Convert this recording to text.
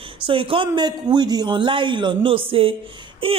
So e come make we the online in-law know say he.